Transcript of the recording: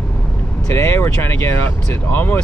Today we're trying to get up to almost